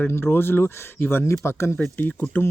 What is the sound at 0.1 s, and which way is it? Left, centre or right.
Speech, left.